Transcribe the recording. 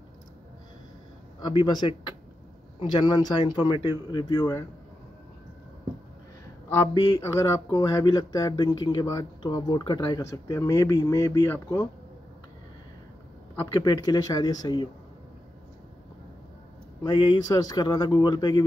अभी बस एक जेन्युइन सा इंफॉर्मेटिव रिव्यू है। आप भी अगर आपको हैवी लगता है ड्रिंकिंग के बाद तो आप वोडका ट्राई कर सकते हैं। मे बी आपको आपके पेट के लिए शायद ये सही हो। मैं यही सर्च कर रहा था गूगल पे कि।